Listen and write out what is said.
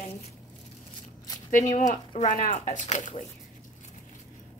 Then you won't run out as quickly.